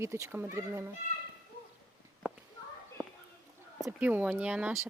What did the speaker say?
Квіточками дрібними. Це піонія наша.